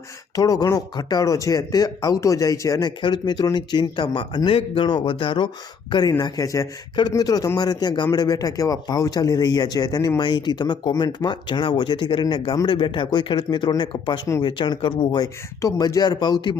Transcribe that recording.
થોડો ઘણો ઘટાડો છે તે આવતો જાય છે અને ખેડૂત મિત્રોની ચિંતામાં અનેક ગણો વધારો કરી નાખે છે. ખેડૂત મિત્રો, તમારે ત્યાં ગામડે બેઠા કેવા ભાવ ચાલી રહ્યા છે તેની માહિતી તમે કોમેન્ટમાં જણાવો, જેથી કરીને ગામડે બેઠા કોઈ ખેડૂત મિત્રોને કપાસનું વેચાણ કરવું હોય તો બજાર ભાવથી.